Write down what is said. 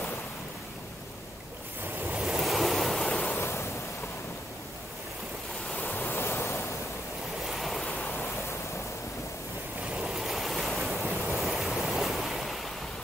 (no speech)